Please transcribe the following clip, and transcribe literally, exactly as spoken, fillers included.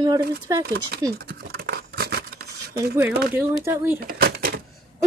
Out of its package. Hmm. Kind of weird. I'll deal with that later.